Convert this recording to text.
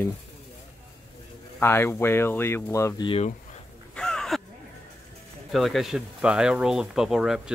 I whaley love you. I feel like I should buy a roll of bubble wrap.